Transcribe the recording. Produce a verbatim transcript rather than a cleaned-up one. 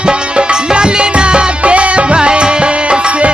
ललना के भय से।